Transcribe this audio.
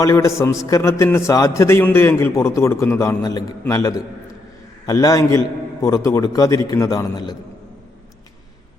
സംസ്കരണത്തിന് സാധ്യതയുണ്ട് എങ്കിൽ പുറത്തു കൊടുക്കുന്നതാണ് നല്ലത്. അല്ല എങ്കിൽ പുറത്തു കൊടുക്കാതിരിക്കുന്നതാണ് നല്ലത്.